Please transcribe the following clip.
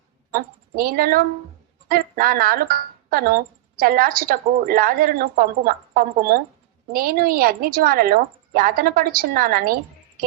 నీళ్లలో నా నాలుకను చల్లార్చుటకు లాజరును పంపుము, నేను ఈ అగ్నిజ్వాలలో యాతన పడుచున్నానని.